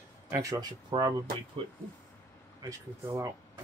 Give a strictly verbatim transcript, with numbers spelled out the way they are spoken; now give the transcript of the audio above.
Actually, I should probably put ooh, ice cream fell out.